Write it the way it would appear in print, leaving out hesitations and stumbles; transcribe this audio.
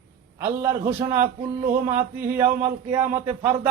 আল্লাহর ঘোষণা, কুল্লুহুম আতিহি ইয়াউমাল কিয়ামাতে ফারদা।